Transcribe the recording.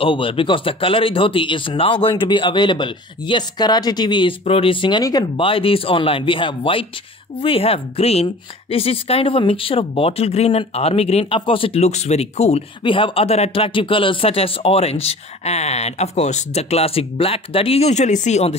over because the Kalari Dhoti is now going to be available. Yes, Karate TV is producing and you can buy these online. We have white, we have green. This is kind of a mixture of bottle green and army green. Of course, it looks very cool. We have other attractive colors such as orange and of course the classic black that you usually see on the